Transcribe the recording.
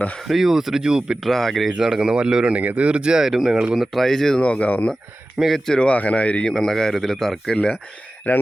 ഒരു used Jupiter ആഗ്രഹിച്ച് നടക്കുന്ന വല്ലവരുണ്ടെങ്കിൽ തീർച്ചയായിട്ടും നിങ്ങൾക്കൊന്ന് ട്രൈ ചെയ്ത് നോക്കാവുന്ന മികച്ചൊരു വാഹനമായിരിക്കും എന്ന കാര്യത്തിൽ തർക്കമില്ല.